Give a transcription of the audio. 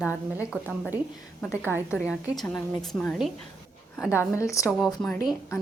ಅದಾದಮೇಲೆ ಕೊತ್ತಂಬರಿ ಮತ್ತು ಕಾಯಿ ತುರಿ ಹಾಕಿ ಚೆನ್ನಾಗಿ ಮಿಕ್ಸ್ ಮಾಡಿ, ಅದಾದಮೇಲೆ ಸ್ಟವ್ ಆಫ್ ಮಾಡಿ.